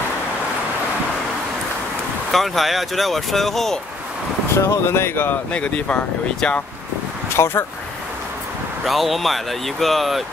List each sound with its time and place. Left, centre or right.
2.3 s speech: centre
4.6 s speech: left
5.5 s speech: centre
7.3 s speech: left
8.8 s speech: centre